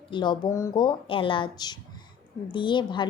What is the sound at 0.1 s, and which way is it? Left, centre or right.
A woman's voice, centre.